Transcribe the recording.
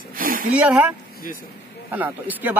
Clear है? जी sir. है ना। तो इसके बाद।